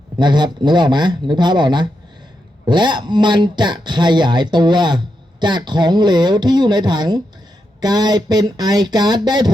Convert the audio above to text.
นะครับนึกออกไหมนึกภาพออกนะ และมันจะขยายตัวจากของเหลวที่อยู่ในถัง กลายเป็นไอก๊าซได้